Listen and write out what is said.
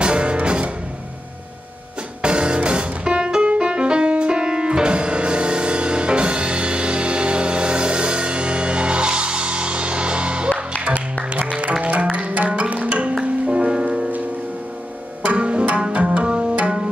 (no speech)